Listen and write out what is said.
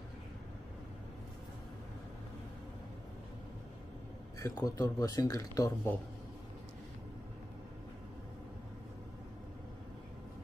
Eco Turbo Single Turbo.